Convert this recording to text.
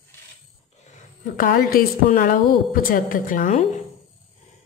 1/4 teaspoon அளவு உப்பு சேர்த்துக்கலாம்.